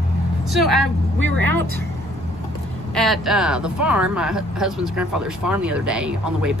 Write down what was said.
So we were out at the farm, my husband's grandfather's farm the other day on the way